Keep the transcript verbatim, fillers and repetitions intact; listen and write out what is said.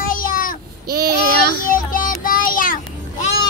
Yeah.